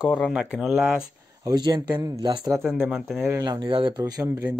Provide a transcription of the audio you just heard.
corran, a que no las ahuyenten, las traten de mantener en la unidad de producción.